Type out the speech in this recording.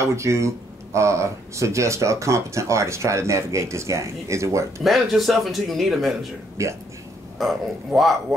Would you suggest a competent artist try to navigate this game? Is it worth it? Manage yourself until you need a manager. Yeah. Why?